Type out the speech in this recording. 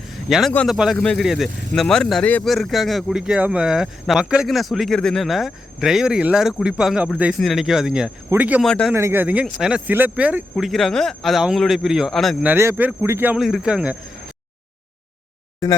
எனக்கும் அந்த பழக்கமே கிடையாது. இந்த மாதிரி நிறைய பேர் இருக்காங்க குடிக்காமல். நான் மக்களுக்கு நான் சொல்லிக்கிறது என்னென்னா, டிரைவர் எல்லாரும் குடிப்பாங்க அப்படி தயவு செஞ்சு நினைக்காதீங்க, குடிக்க மாட்டாங்கன்னு நினைக்காதீங்க. ஏன்னா சில பேர் குடிக்கிறாங்க, அது அவங்களுடைய பிரியம். ஆனால் நிறைய பேர் குடிக்காமலும் இருக்காங்க.